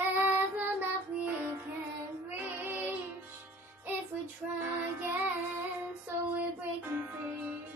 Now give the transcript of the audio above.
Heaven that we can reach if we try again, so we're breaking free.